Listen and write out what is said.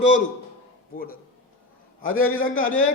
ఫోటోలు. అదేవిధంగా అనేక.